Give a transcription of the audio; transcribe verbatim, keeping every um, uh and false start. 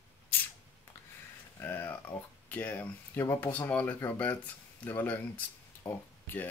Eh, och eh, jobbade på som vanligt på jobbet. Det var lugnt. Och